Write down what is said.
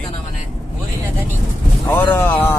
ಅವರು.